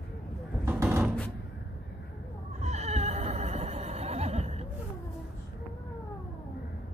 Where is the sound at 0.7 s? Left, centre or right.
Centre.